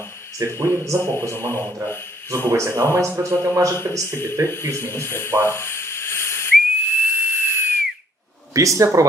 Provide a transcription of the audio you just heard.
Слідкує за показом манометра. Звуковий сигнал має спрацювати в межах 55 плюс-мінус 5 бар. Після проведення